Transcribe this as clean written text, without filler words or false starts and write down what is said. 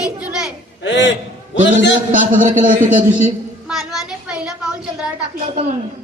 1 जुलै. चंद्र दिवस का साजरा केला जातो त्या दिवशी? मानवाने पहिलं पाऊल चंद्रावर टाकलं होतं म्हणून.